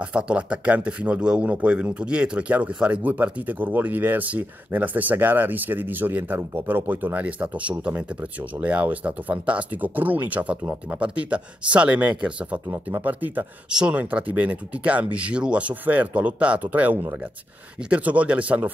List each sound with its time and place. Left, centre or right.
0.0 s speech: centre
13.7 s speech: centre